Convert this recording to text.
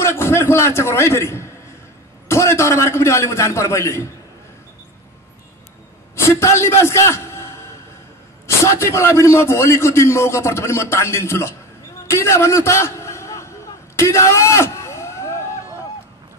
फेर खुलासा गरौँ है। फेरि थोरै दरबारको पनि अहिले म जानु पर्यो। मैले शीतल निवासका सचिवलाई पनि म भोलिको दिन मौका पर्छ भने म तानिदिन्छु ल। किन भन्नु त? किन हो?